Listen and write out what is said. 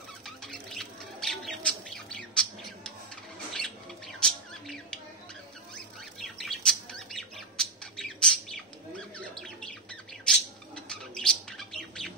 (no speech)